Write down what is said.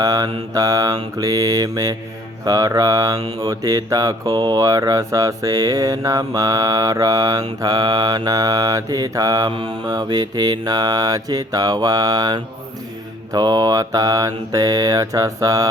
Ghorampanāḷavakamakkhamathaddhayakkhaṃ, grīmekhalaṃ uditaghorasasenamāraṃ, dānādidhammavidhinā jitavā munindo, tantejasā